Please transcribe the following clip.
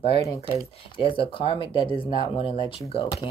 Burden, because there's a karmic that does not want to let you go.